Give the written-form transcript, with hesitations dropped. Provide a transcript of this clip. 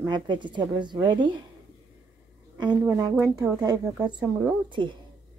My vegetables ready, and when I went out, I even got some roti.